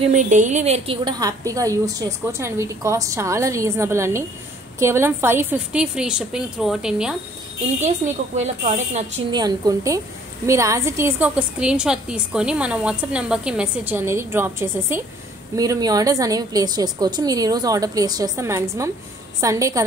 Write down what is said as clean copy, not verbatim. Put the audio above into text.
ఇవి మీ డైలీ వేర్కి కూడా హ్యాపీగా యూస్ చేసుకోవచ్చు. అండ్ వీటి కాస్ట్ చాలా రీజనబుల్ అండి, కేవలం 550 free shipping throughout India. In case మీకు ఒకవేళ ప్రోడక్ట్ నచ్చింది అనుకుంటే మీరు యాజ్ it ఈస్గా ఒక స్క్రీన్ షాట్ తీసుకొని మన వాట్సాప్ నెంబర్కి మెసేజ్ అనేది డ్రాప్ చేసేసి మీరు మీ ఆర్డర్స్ అనేవి ప్లేస్ చేసుకోవచ్చు. మీరు ఈరోజు ఆర్డర్ ప్లేస్ చేస్తే మ్యాక్సిమం సండే కదా.